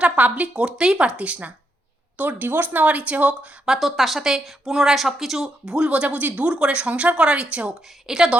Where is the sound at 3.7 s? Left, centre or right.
Centre; by 7.7 s right.